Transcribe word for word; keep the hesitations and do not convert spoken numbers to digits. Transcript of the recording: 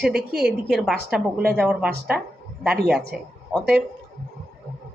দেখি এদিকের বাসটা, বগুলা যাওয়ার বাসটা দাঁড়িয়ে আছে। অতএব।